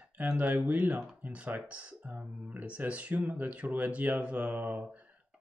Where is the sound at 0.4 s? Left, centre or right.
Right.